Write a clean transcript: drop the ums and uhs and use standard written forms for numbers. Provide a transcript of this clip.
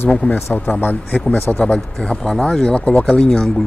Vão começar o trabalho, recomeçar o trabalho de terraplanagem, ela coloca ela em ângulo.